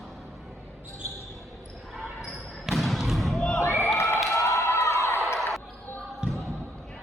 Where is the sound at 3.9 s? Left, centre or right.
Left.